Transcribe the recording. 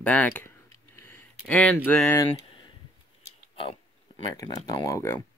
Back. And then, oh, American Ethno logo.